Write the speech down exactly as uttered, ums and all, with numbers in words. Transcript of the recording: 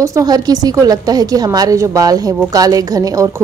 दोस्तों, हर किसी को लगता है कि हमारे जो बाल हैं वो काले, घने और।